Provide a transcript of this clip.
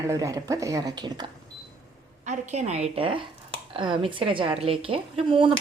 ഒരു അരപ്പ് തയ്യാറാക്കിയെടുക്കാം. അരയ്ക്കാനായിട്ട് മിക്സിയുടെ ജാറിലേക്ക് ഒരു 3